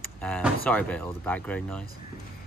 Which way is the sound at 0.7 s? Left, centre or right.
Centre.